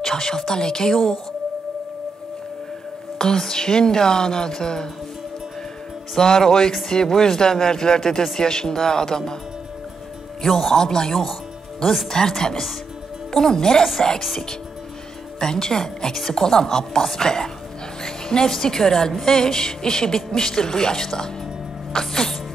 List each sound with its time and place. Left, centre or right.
0.0 s speech: centre
0.9 s a woman's voice: centre
3.2 s speech: centre
6.1 s speech: centre
10.5 s a man's voice: centre
10.8 s a woman's voice: centre
15.3 s a woman's voice: left